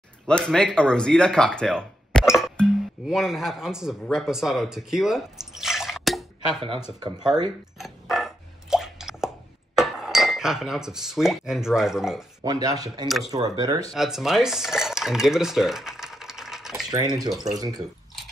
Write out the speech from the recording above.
Let's make a Rosita cocktail. 1.5 ounces of Reposado tequila, half an ounce of Campari, half an ounce of sweet and dry vermouth, 1 dash of Angostura bitters. Add some ice and give it a stir. Strain into a frozen coupe.